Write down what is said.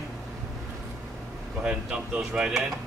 Go ahead and dump those right in.